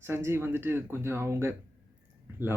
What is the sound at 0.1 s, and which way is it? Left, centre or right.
Speech, right.